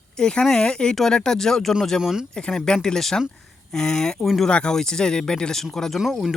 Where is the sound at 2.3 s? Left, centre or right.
Centre.